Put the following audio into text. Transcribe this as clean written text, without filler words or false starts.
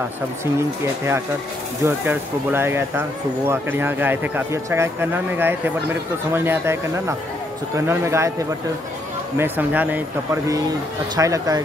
सब सिंगिंग किए थे आकर, जो एक्टर्स को बुलाया गया था तो वो आकर यहाँ गाए थे, काफ़ी अच्छा गाए। कन्नड़ में गाए थे बट मेरे को तो समझ नहीं आता है कन्नड़ ना, तो कन्नड़ में गाए थे बट मैं समझा नहीं, तब पर भी अच्छा ही लगता है।